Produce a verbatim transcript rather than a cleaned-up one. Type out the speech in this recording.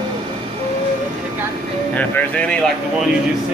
And if there's any like the one you just seen,